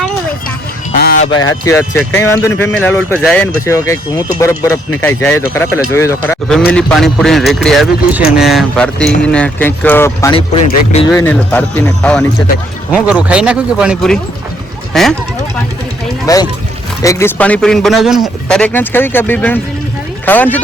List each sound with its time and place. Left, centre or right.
0.9 s honk: left
1.3 s a man's voice: centre
11.1 s a man's voice: centre
12.9 s a man's voice: centre
16.2 s a man's voice: centre